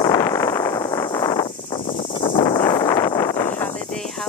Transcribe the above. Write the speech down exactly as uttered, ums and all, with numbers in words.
Holiday house.